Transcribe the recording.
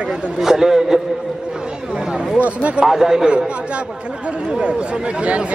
चलिए आ जाएंगे।